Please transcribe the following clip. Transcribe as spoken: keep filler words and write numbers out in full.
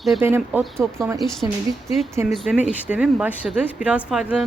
Ve benim ot toplama işlemi bitti. Temizleme işlemim başladı. Biraz faydalarını